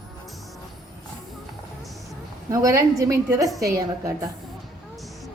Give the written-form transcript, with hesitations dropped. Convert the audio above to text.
നമുക്കൊരു 5 minute rest ചെയ്യാൻ വെക്കാം കേട്ടോ.